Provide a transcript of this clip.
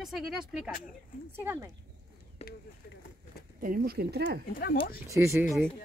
Seguiré explicando. Síganme. Tenemos que entrar. ¿Entramos? Sí.